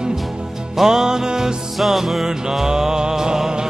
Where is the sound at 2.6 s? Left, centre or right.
Right.